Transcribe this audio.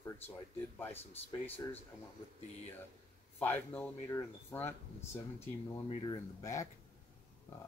So I did buy some spacers. I went with the 5mm in the front and 17mm in the back.